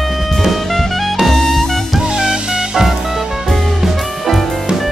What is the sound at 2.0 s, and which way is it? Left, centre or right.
Music, right.